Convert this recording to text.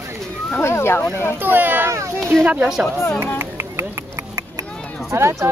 它会咬呢。对啊，因为它比较小只。这只狗狗。